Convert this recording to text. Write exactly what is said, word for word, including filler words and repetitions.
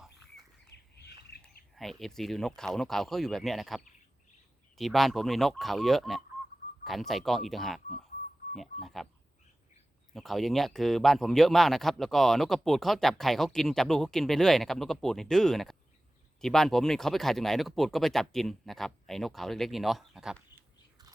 ให้ FC ดูนกเขานกเขาเขาอยู่แบบเนี้ยนะครับ ที่บ้านผมนี่นกเขาเยอะเนี่ย ขันใส่กล้องอีกต่างหาก เนี่ยนะครับ นกเขาอย่างเงี้ยคือบ้านผมเยอะมากนะครับ แล้วก็นกกระปูดเขาจับไข่เขากินจับลูกเขากินไปเรื่อยนะครับนกกระปูดนี่ดื้อนะครับ ที่บ้านผมนี่เขาไปไข่ตรงไหนนกกระปูดก็ไปจับกินนะครับไอ้นกเขาเล็กๆนี่เนาะนะครับ